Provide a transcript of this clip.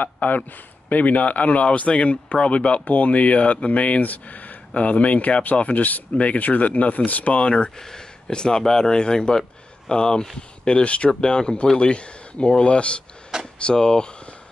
I maybe not. I don't know. I was thinking probably about pulling the main caps off and just making sure that nothing's spun or it's not bad or anything. But it is stripped down completely, more or less. So.